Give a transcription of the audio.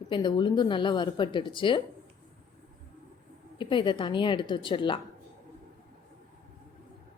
இப்போ இந்த உளுந்தும் நல்லா வறுபட்டுடுச்சு. இப்போ இதை தனியாக எடுத்து வச்சிடலாம்.